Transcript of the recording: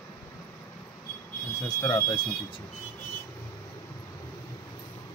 ऐसा अस्तर आता है इसमें पीछे।